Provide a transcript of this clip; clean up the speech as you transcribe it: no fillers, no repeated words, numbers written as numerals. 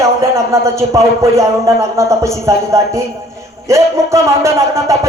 औंढ्या नागनाथाची पाऊल पडी औंढ्या नागनाथापाशी झाली दाटी. एक मुक्काम औंढ्या नागनाथा.